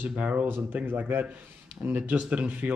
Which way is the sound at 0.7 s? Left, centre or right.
Right.